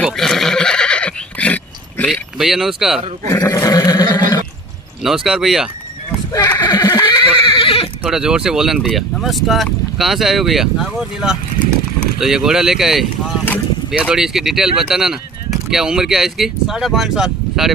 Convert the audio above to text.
भैया नमस्कार। नमस्कार भैया, थोड़ा जोर से बोलन भैया। नमस्कार। कहाँ से आए हो भैया? नागौर जिला। तो ये घोड़ा लेके आए? हाँ। भैया थोड़ी इसकी डिटेल बताना ना, क्या उम्र क्या है इसकी? 5.5 साल।